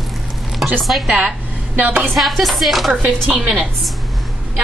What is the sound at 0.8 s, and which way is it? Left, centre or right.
Music, centre.